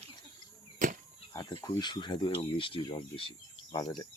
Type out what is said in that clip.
হাতে খুবই সুস্বাদু এবং মিষ্টি রস বেশি বাজারে।